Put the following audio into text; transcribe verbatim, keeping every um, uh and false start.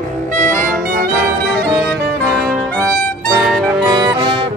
(no speech)